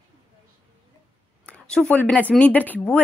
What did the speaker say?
شوفوا البنات منين درت البوراك.